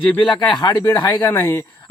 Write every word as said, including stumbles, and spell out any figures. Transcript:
जिभेला काय हाडबीड आहे का नाही?